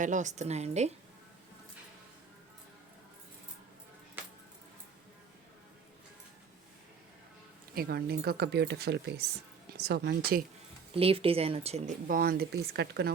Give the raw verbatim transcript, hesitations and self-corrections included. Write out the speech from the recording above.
వస్తున్నాయండి. ఇగోండి ఇంకొక beautiful piece. So మంచి లీఫ్ డిజైన్ వచ్చింది, బాగుంది పీస్ కట్టుకున్న.